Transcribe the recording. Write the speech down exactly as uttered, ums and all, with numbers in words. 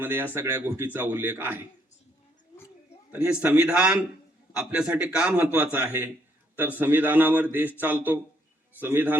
या सगळ्या गोष्टीचा उल्लेख आहे. तर हे संविधान आपल्यासाठी का महत्वाचं आहे? तर संविधानावर देश चालतो. संविधान.